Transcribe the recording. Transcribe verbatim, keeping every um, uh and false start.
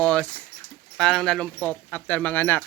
Parang nalumpok after manganak.